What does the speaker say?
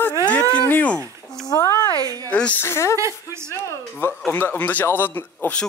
Die heb je nieuw. Why? Een schep? Hoezo? Omdat je altijd op zoek